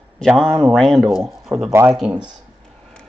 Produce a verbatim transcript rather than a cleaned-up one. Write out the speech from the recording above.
John Randle for the Vikings.